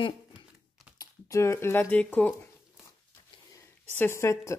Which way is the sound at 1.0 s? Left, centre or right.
Left.